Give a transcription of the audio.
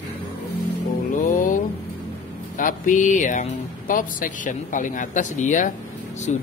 Polo. Tapi yang top section paling atas dia sudah.